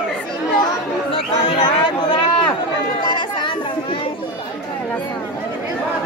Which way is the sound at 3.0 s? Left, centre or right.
Left.